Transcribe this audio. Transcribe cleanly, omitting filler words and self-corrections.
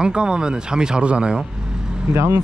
깜깜하면 잠이 잘 오잖아요. 근데 항상.